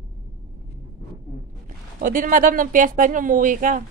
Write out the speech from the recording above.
O din, madam, ng piyesta niyo, umuwi ka.